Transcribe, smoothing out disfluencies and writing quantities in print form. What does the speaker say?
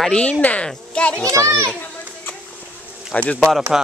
Karina. ¿Cómo estamos? Mira. I just bought a